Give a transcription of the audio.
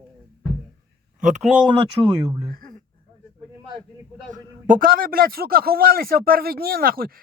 От клоуна чую, блядь. Ты понимаешь, ты никуда уже не Поки ви, блядь, сука, ховалися в перві дні, нахуй.